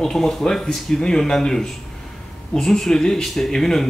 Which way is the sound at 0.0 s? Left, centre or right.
Centre.